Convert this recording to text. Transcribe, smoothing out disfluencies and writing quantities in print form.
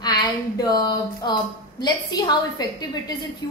And let's see how effective it is in few.